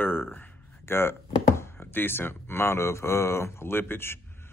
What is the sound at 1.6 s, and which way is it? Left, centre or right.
Speech, left.